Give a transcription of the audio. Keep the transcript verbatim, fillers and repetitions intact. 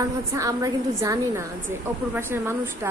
কারণ হচ্ছে আমরা কিন্তু জানি না যে অপর পাশের মানুষটা।